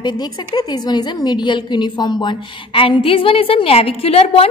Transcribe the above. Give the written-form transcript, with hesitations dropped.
पे देख सकते हैं, this one is a medial cuneiform bone and this one is a navicular bone.